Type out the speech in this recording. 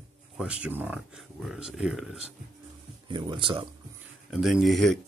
Question mark. Where is it? Here it is. Here, what's up? And then you hit